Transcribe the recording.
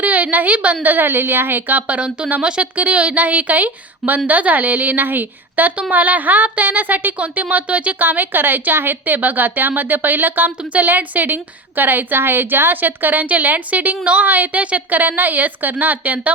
योजना ही बंद झालेली आहे का? परंतु नमो शेतकरी योजना ही काही बंद झालेली नाही. तर तुम्हाला हा हप्ता येण्यासाठी कोणते महत्त्वाचे कामे करायचे आहेत ते बघा. त्यामध्ये पहिलं काम तुमचं लँड सीडिंग करायचं आहे. ज्या शेतकऱ्यांचे land seeding no आहे त्या शेतकऱ्यांना येस करणं अत्यंत.